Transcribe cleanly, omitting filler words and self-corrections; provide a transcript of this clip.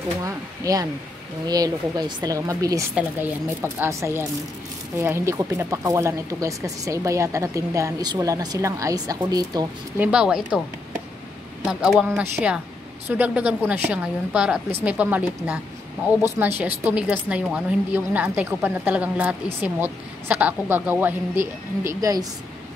Ko nga, yan. Yung yelo ko guys, talaga mabilis talaga yan. May pag-asa yan. Kaya hindi ko pinapakawalan ito guys kasi sa iba yata na tindahan is wala na silang ice. Ako dito. Limbawa ito, nag-awang na siya. So dagdagan ko na siya ngayon para at least may pamalit na. Maubos man siya, is tumigas na yung ano, hindi yung inaantay ko pa na talagang lahat isimot. Saka ako gagawa, hindi guys.